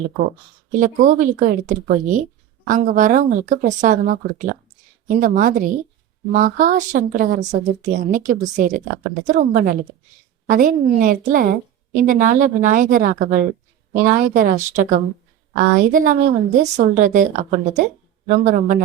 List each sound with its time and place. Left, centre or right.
0.7 s speech: right